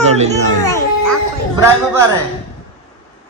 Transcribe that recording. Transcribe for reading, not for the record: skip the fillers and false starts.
തൊള്ളിൽ. ഇബ്രാഹിം പറ.